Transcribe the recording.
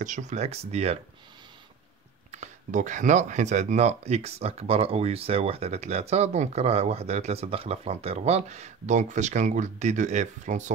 كتشوف العكس ديالو. Donc حنا حيت عندنا x أكبر أو يساوي 1/3، donc راه 1/3 داخله في l'intervalle. Donc فاش كنقول D de f.